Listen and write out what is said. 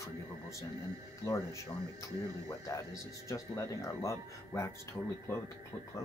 Forgivable sin. And the Lord has shown me clearly what that is. It's just letting our love wax totally closed.